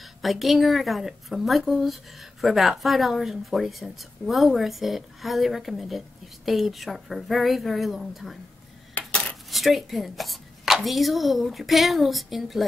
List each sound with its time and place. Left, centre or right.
0.0 s speech: centre
9.0 s coin: centre
9.5 s speech: centre